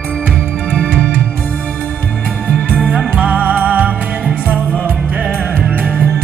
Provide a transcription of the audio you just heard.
ເມື່ອມາເຫັນສາວຫຼອງແຈ້